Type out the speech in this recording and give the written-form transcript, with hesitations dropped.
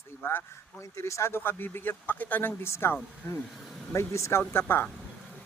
Diba? Kung interesado ka, bibigyan pa kita ng discount. May discount ka pa.